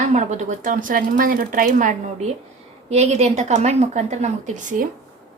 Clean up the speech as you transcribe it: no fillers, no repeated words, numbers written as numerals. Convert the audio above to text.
ಮಾಡ್ಬೋದು ಗೊತ್ತಾ? ಒಂದ್ಸಲ ನಿಮ್ಮನೇಲೂ ಟ್ರೈ ಮಾಡಿ ನೋಡಿ, ಹೇಗಿದೆ ಅಂತ ಕಮೆಂಟ್ ಮುಖಾಂತರ ನಮಗೆ ತಿಳಿಸಿ.